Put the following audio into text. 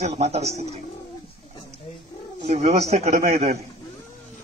ಮಾತಾಡಿಸ್ತಿದ್ರಿ. ಅಲ್ಲಿ ವ್ಯವಸ್ಥೆ ಕಡಿಮೆ ಇದೆ ಅಲ್ಲಿ.